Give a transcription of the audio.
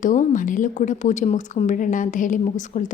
ಮನೇಲೂ ಕೂಡ ಪೂಜೆ ಮುಗಿಸ್ಕೊಂಡ್ಬಿಡೋಣ ಅಂತ ಹೇಳಿ ಮುಗಿಸ್ಕೊಳ್ತಾ.